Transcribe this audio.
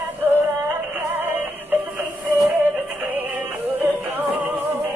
The last night, that the piece that everything could have gone.